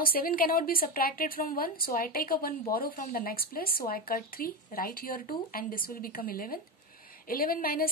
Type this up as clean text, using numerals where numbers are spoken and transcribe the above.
Now 7 cannot be subtracted from 1, so I take a 1 borrow from the next place. So I cut 3, write here 2, and this will become 11. 11 minus